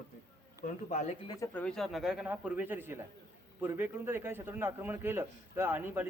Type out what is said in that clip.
परंतु बालेकिल्ल्याच्या प्रवेशद्वार नगारखाना हा पूर्वेच्या दिशेला आहे. पूर्वेकडून जर एखाद्या शत्रूने आक्रमण केलं तर आणीबाणी.